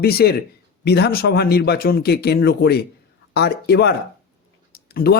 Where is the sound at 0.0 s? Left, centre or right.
Left.